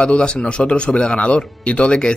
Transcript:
Dudas en nosotros sobre el ganador, y todo hay que